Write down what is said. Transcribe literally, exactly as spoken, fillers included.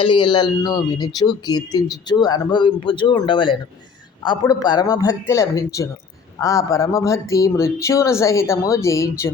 లీలలను వినుచు, కీర్తించుచు, అనుభవింపుచు ఉండవలెను. అప్పుడు పరమభక్తి లభించును. ఆ పరమభక్తి మృత్యువును సహితము జయించును.